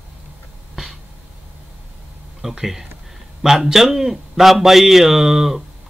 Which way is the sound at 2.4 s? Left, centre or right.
Centre.